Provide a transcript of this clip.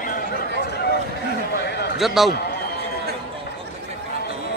Rất đông.